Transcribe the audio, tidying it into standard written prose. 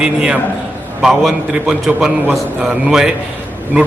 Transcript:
अधिनियम 52, 53, 54 अन्वये.